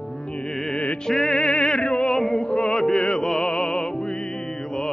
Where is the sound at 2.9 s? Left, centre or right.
Left.